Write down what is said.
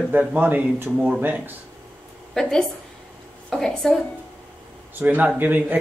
That money into more banks. But this, okay, so. So we're not giving.